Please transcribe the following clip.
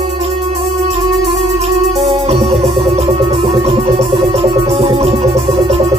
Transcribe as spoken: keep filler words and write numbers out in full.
(no speech)